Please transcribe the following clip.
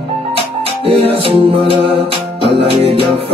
Dera sumala, Ala ye janfa.